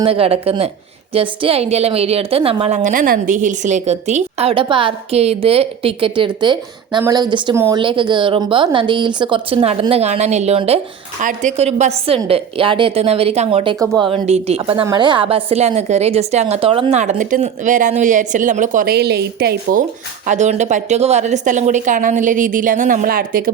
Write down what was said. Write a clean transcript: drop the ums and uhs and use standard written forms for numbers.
കിടക്കുന്നത്. ജസ്റ്റ് അതിന്റെ എല്ലാം വീഡിയോ എടുത്ത് നമ്മളങ്ങനെ നന്ദി ഹിൽസിലേക്ക് എത്തി. അവിടെ പാർക്ക് ചെയ്ത് ടിക്കറ്റ് എടുത്ത് നമ്മൾ ജസ്റ്റ് മുകളിലേക്ക് കയറുമ്പോൾ നന്ദി ഹിൽസ് കുറച്ച് നടന്ന് കാണാനില്ലോണ്ട് അടുത്തേക്കൊരു ബസ്സുണ്ട്, അവിടെ എത്തുന്നവർക്ക് അങ്ങോട്ടേക്ക് പോകാൻ വേണ്ടിയിട്ട്. അപ്പോൾ നമ്മൾ ആ ബസ്സിലാണ് കയറി. ജസ്റ്റ് അങ്ങത്തോളം നടന്നിട്ട് വരാമെന്ന് വിചാരിച്ചാൽ നമ്മൾ കുറേ ലേറ്റായി പോവും. അതുകൊണ്ട് പറ്റുമെങ്കിൽ വേറൊരു സ്ഥലം കൂടി കാണാമെന്നുള്ള രീതിയിലാണ് നമ്മൾ അടുത്തേക്ക്.